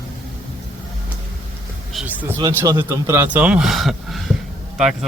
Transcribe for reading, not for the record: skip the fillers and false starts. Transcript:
Już jestem zmęczony tą pracą. Tak to.